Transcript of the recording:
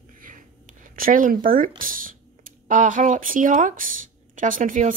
Treylon Burks, Huddle Up Seahawks, Justin Fields.